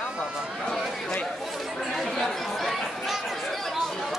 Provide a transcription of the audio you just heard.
Hey.